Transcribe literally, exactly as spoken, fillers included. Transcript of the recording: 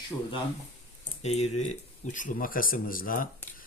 Şuradan eğri uçlu makasımızla.